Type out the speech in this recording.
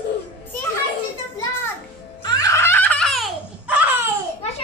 Say hi to the vlog. Hey! Hey!